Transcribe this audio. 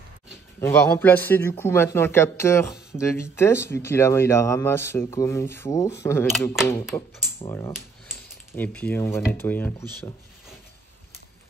On va remplacer du coup maintenant le capteur de vitesse, vu qu'il a ramasse comme il faut. Donc hop, voilà. Et puis on va nettoyer un coup ça.